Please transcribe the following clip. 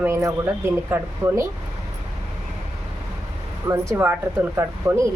అయినా కూడా దీన్ని కడుక్కొని మంచి వాటర్తో కడుక్కొని.